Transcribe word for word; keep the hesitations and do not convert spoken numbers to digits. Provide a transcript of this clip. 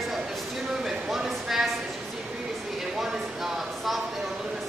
So there's two movements. One is fast, as you see previously, and one is uh, soft and a little bit.